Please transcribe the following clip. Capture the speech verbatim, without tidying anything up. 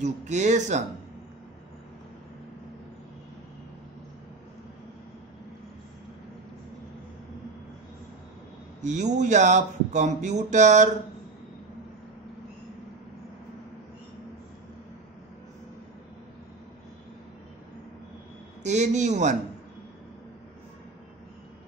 Education. Use of computer. Anyone.